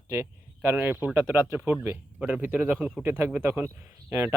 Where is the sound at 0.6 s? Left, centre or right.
Right.